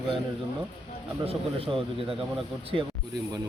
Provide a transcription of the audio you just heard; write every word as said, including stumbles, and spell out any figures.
বাস্তবায়নের জন্য আমরা সকলে সহযোগিতা কামনা করছি এবং।